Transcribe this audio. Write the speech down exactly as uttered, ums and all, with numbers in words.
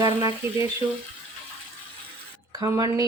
નાખી દઈશું. ખમણની.